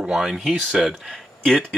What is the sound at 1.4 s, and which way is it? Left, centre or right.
Speech, centre.